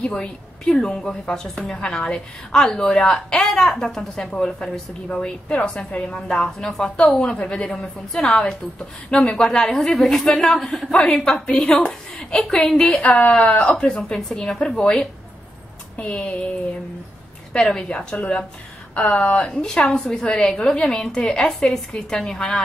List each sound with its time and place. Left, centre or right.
0.0 s a woman's voice: centre
13.0 s speech: left
13.3 s a woman's voice: centre
16.0 s speech: centre
17.5 s a woman's voice: centre